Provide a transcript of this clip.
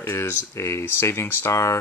Is a saving star.